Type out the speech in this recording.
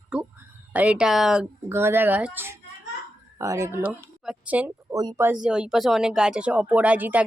একটু। আর এটা গাঁদা গাছ। আর এগুলো পাচ্ছেন ওই পাশে অনেক গাছ আছে, অপরাজিতা।